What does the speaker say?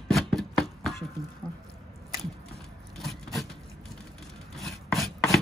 Bu şekilde.